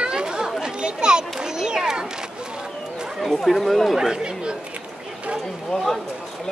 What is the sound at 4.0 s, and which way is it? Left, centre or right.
Speech, centre.